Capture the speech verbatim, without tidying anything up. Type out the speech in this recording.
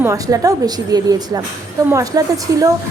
মশলাটাও বেশি দিয়ে দিয়েছিলাম। তো মশলাতে ছিল।